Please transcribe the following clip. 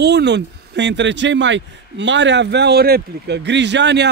Unul dintre cei mai mari avea o replică. Grijanii.